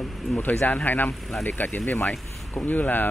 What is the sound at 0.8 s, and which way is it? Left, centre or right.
Speech, left.